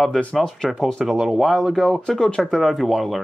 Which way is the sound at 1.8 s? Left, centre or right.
Centre.